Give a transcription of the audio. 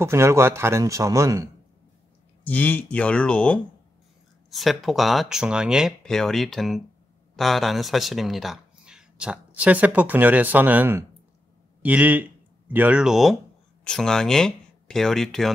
분열과 다른 점은 2열로 세포가 중앙에 배열이 된다라는 사실입니다. 자, 체세포 분열에서는 1열로 중앙에 배열이 되었.